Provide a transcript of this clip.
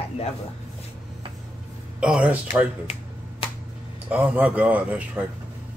Never. Oh, that's trifling. Oh my God, that's trifling.